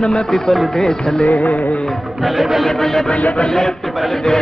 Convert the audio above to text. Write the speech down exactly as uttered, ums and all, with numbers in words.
मैं पिपल दे थले। बल्ले बल्ले बल्ले बल्ले बल्ले पिपल दे।